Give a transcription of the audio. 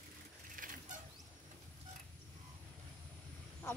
Ông.